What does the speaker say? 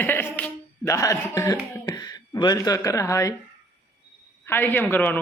દાંત બોલ તો કરે. હાય હાય કેમ કરવાનું?